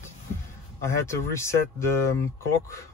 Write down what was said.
I had to reset the clock.